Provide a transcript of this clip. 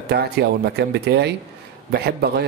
بتاعتي أو المكان بتاعي. بحب أغير.